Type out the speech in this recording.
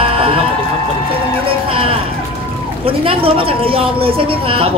สวัสดีครับสวัสดีครับสวัสดีครับ เชิญตรงนี้เลยค่ะ วันนี้นั่งรถมาจากระยองเลยใช่ไหมคะ ครับ.